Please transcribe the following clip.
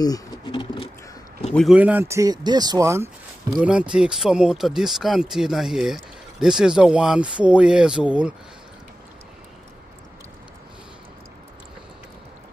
We're going to take this one. We're going to take some out of this container here. This is the one 4 years old.